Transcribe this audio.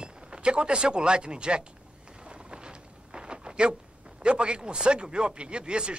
O que aconteceu com o Lightning Jack? Eu paguei com sangue o meu apelido e esses